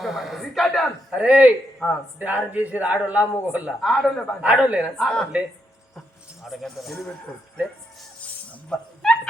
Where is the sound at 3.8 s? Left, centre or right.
Centre.